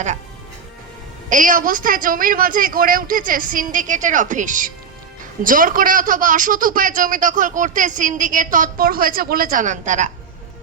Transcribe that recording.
এই অবস্থায় জমির মাঝে গড়ে উঠেছে সিন্ডিকেটের অফিস। জোর করে অথবা অসৎ উপায়ে জমি দখল করতে সিন্ডিকেট তৎপর হয়েছে বলে জানান তারা।